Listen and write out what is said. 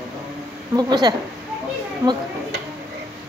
मुख पुसा, मुख।